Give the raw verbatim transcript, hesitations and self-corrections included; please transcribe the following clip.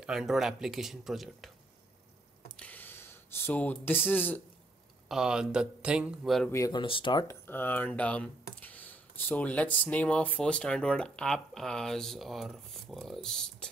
Android application project. So this is uh, the thing where we are gonna start, and um, so let's name our first Android app as our first.